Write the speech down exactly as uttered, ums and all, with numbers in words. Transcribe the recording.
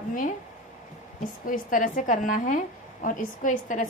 में इसको इस तरह से करना है और इसको इस तरह।